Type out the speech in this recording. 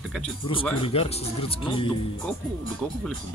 Така че руски олигарх с гръцки... Но доколко